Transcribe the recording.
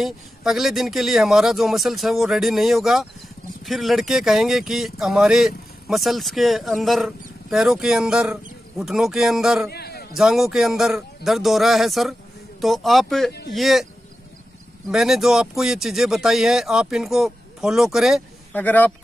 अगले दिन के लिए हमारा जो मसल्स है वो रेडी नहीं होगा। फिर लड़के कहेंगे कि हमारे मसल्स के अंदर, पैरों के अंदर, घुटनों के अंदर, जांघों के अंदर दर्द हो रहा है सर। तो आप ये मैंने जो आपको ये चीज़ें बताई हैं, आप इनको फॉलो करें। अगर आप।